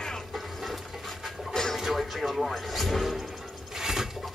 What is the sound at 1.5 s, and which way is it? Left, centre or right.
Television, centre.